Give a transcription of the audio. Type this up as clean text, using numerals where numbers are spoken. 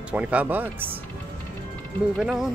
25 bucks. Moving on.